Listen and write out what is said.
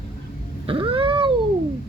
อ้าว